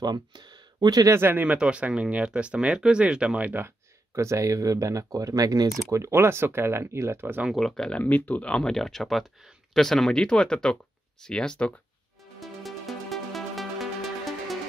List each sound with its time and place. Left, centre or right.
1.1 s speech: right
1.4 s speech: right
3.6 s speech: right
5.9 s speech: right
7.5 s speech: centre
8.0 s speech: left
8.7 s speech: centre
12.4 s music: centre